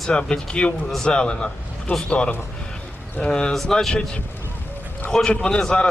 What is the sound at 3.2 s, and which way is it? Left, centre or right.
Speech, centre.